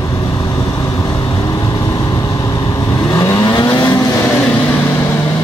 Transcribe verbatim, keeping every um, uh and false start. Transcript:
(no speech)